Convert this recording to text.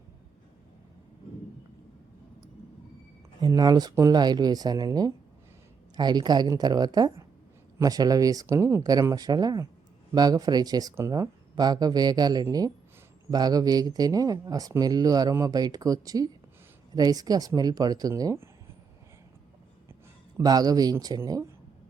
నేను 4 స్పూన్లు ఆయిల్ వేసానండి. ఆయిల్ కాగిన తర్వాత మసాలా వేసుకుని గరం మసాలా బాగా ఫ్రై చేసుకుందాం. బాగా వేగాలండి. బాగా వేగితేనే ఆ స్మెల్ అరోమా బయటకు వచ్చి రైస్కి ఆ స్మెల్ పడుతుంది. బాగా వేయించండి.